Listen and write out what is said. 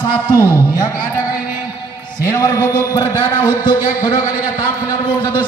Satu yang ada kali ini si nomor punggung perdana untuk yang kedua kalinya tampil nomor punggung 1.